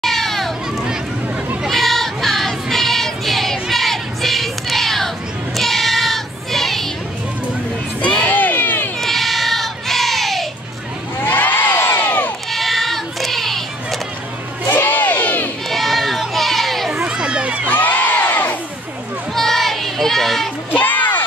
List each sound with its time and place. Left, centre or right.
0.0 s children playing: centre
1.7 s child singing: centre
8.0 s music: centre
8.3 s a sound: left
9.0 s child singing: centre
11.1 s crowd: left
11.7 s crowd: left
12.4 s child singing: centre
14.7 s crowd: left
15.7 s a sound: centre
17.0 s a sound: centre
17.6 s crowd: left
19.3 s child singing: centre
20.7 s music: left